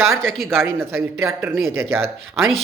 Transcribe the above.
चारचाकी गाडी नसावी, ट्रॅक्टर नाही आहे त्याच्यात. आणि.